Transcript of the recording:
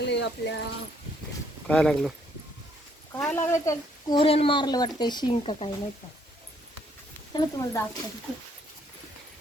आपल्या. काय लागलं? काय लागलं त्या कोऱ्यान मारलं वाटतंय, शिंक काय नाही का. चला, तुम्हाला दाखवते.